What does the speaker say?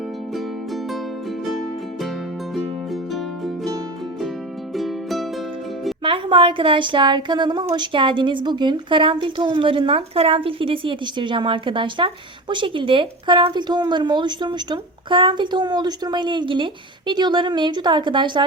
Merhaba arkadaşlar, kanalıma hoş geldiniz. Bugün karanfil tohumlarından karanfil fidesi yetiştireceğim arkadaşlar. Bu şekilde karanfil tohumlarımı oluşturmuştum. Karanfil tohumu oluşturma ile ilgili videolarım mevcut arkadaşlar.